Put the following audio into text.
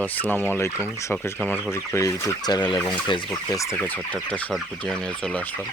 আসসালামু আলাইকুম। শখের খামার ফরিদপুর ইউটিউব চ্যানেল এবং ফেসবুক পেজ থেকে ছোট্ট একটা শর্ট ভিডিও নিয়ে চলে আসলাম।